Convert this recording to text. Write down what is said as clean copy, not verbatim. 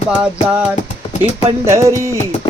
बाजार. ही पंढरी.